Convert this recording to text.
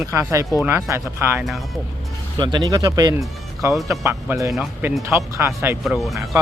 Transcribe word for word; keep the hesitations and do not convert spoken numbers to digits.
คาไซโปนะสายสะพายนะครับผม ส่วนตัวนี้ก็จะเป็นเขาจะปักมาเลยเนาะเป็นท็อปคาไซโปรนะก็